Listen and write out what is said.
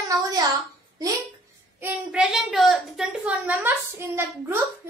Navodaya link. In present 24 members in that group.